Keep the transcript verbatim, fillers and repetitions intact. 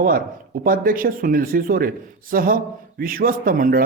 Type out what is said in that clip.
पवार, उपाध्यक्ष सुनील सिसोरे सह विश्वस्त मंडळात.